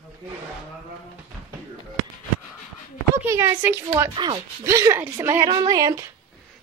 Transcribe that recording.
Okay, guys, thank you for watching. Ow. I just hit my head on a lamp.